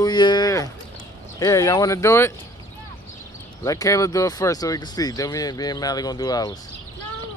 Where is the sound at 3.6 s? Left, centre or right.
Centre.